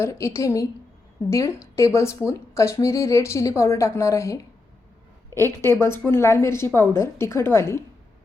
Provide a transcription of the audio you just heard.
तर इथे मी 1.5 tablespoon Kashmiri red chilli powder टाकणार आहे. 1 टेबलस्पून लाल मिरची पावडर तिखटवाली.